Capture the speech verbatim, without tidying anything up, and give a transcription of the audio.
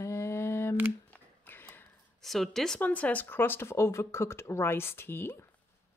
Um, so this one says crust of overcooked rice tea.